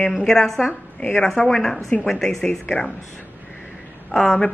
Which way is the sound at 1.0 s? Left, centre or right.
Centre.